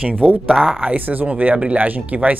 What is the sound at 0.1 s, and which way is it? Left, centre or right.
Speech, right.